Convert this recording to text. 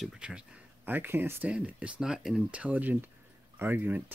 Supercharged. I can't stand it. It's not an intelligent argument.